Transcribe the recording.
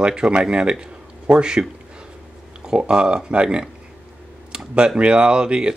electromagnetic horseshoe magnet. But in reality, it's